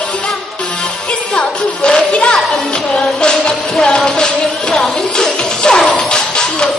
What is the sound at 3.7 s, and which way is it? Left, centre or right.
Speech, centre.